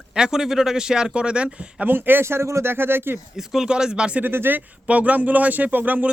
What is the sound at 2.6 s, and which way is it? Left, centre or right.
Speech, right.